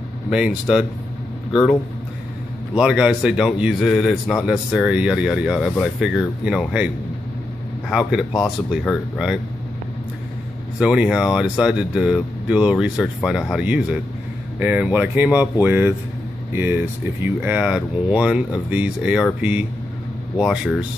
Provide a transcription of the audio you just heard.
Main stud girdle. A lot of guys say don't use it, it's not necessary, yada yada yada, but I figure, you know, hey, how could it possibly hurt, right? So anyhow, I decided to do a little research to find out how to use it. And what I came up with is if you add one of these ARP washers.